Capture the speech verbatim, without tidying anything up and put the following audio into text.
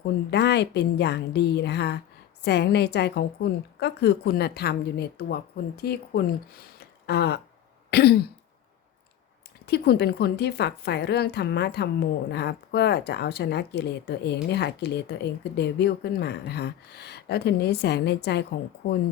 คุณได้เป็นอย่างดีนะคะ แสงในใจของคุณก็คือคุณธรรมอยู่ในตัวคุณที่คุณ ที่คุณเป็นคนที่ฝักใฝ่เรื่องธรรมะธรรมโมนะคะเพื่อจะเอาชนะกิเลสตัวเองเนี่ยค่ะกิเลสตัวเองคือ Devil ขึ้นมานะคะ แล้วทีนี้แสงในใจของคุณ